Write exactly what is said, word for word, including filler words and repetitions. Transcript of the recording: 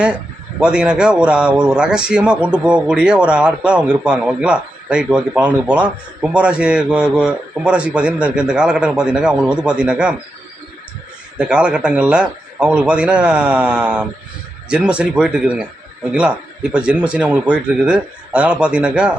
பார்த்தீங்கன்னாக்கா ஒரு ஒரு ரகசியமாக கொண்டு போகக்கூடிய ஒரு ஆட்களாக அவங்க இருப்பாங்க. ஓகேங்களா? ரைட், ஓகே, பலனுக்கு போகலாம். கும்பராசி கும்பராசி பார்த்தீங்கன்னா இந்த இந்த காலகட்டங்கள் பார்த்தீங்கன்னாக்கா அவங்களுக்கு வந்து பார்த்தீங்கன்னாக்கா இந்த காலகட்டங்களில் அவங்களுக்கு பார்த்தீங்கன்னா ஜென்ம சனி போயிட்டுருக்குதுங்க. ஓகேங்களா? இப்போ ஜென்ம சனி அவங்களுக்கு போயிட்டுருக்குது. அதனால் பார்த்தீங்கன்னாக்கா.